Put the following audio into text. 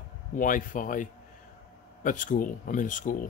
Wi-Fi at school. I'm in a school.